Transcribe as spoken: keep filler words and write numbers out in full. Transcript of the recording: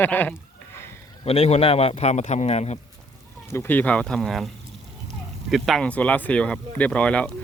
วันนี้หัวหน้ามาพามาทำงานครับ ลูกพี่พามาทำงาน ติดตั้งโซลาร์เซลล์ครับ เรียบร้อยแล้ว